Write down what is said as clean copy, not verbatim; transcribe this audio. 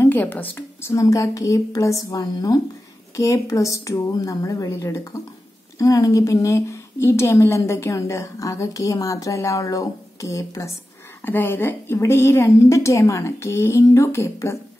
K plus 2. So നമുക്ക് ആ K plus വണ്ണും കെ പ്ലസ് ടുവും നമ്മൾ വെളിയിലെടുക്കും. അങ്ങനെയാണെങ്കിൽ പിന്നെ ഈ ടേമിൽ എന്തൊക്കെയുണ്ട്? ആകെ കെ മാത്രമല്ല ഉള്ളൂ, കെ പ്ലസ്. അതായത് ഇവിടെ ഈ രണ്ട് ടേമാണ്, K into K plus.